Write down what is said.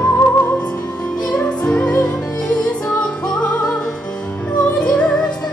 Ни рассвет, ни закат, надежда.